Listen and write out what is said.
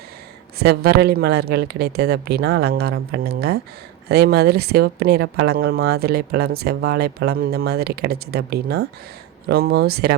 செவ்வரளி மலர்கள் கிடைத்தது அப்படின்னா அலங்காரம் பண்ணுங்கள். அதே மாதிரி சிவப்பு நிற பழங்கள், மாதுளை பழம், செவ்வாழை பழம் இந்த மாதிரி கிடைச்சிது அப்படின்னா ரொம்பவும் சிறப்பு.